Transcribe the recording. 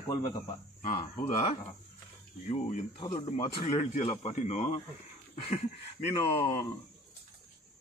ಕೊಲ್ಬೇಕಪ್ಪ. ಹಾ, ಹೌದಾ? ಅಯ್ಯೋ, ಎಂಥ ದೊಡ್ಡ ಮಾತುಗಳು ಹೇಳ್ತೀಯಲ್ಲಪ್ಪ ನೀನು. ನೀನು.